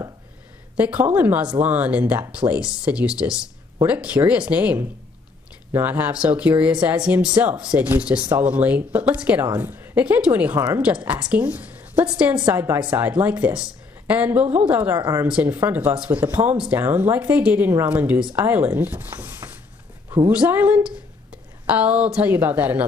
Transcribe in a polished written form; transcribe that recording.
They call him Mazlan in that place, said Eustace. What a curious name. Not half so curious as himself, said Eustace solemnly, but let's get on. It can't do any harm, just asking. Let's stand side by side, like this, and we'll hold out our arms in front of us with the palms down, like they did in Ramandu's island. Whose island? I'll tell you about that another